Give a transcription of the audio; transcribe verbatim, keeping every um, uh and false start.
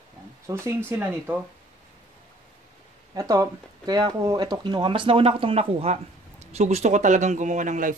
Yan. So, same sila nito. Ito, kaya ko ito kinuha. Mas nauna ko itong nakuha. So, gusto ko talagang gumawa ng life.